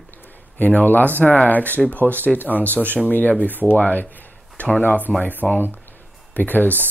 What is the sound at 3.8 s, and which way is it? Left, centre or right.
Speech, left.